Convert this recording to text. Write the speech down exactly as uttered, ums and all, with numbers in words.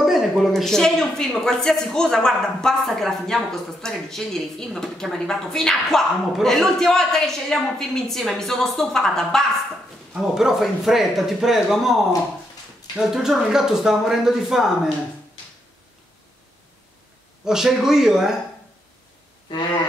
Bene quello che scegli. Scegli un film, qualsiasi cosa, guarda, basta che la finiamo questa storia di scegliere i film, perché mi è arrivato fino a qua. Amo, però è l'ultima volta che scegliamo un film insieme, mi sono stufata, basta. Amo, però fai in fretta, ti prego, amo. L'altro giorno il gatto stava morendo di fame. Lo scelgo io, eh? Eh.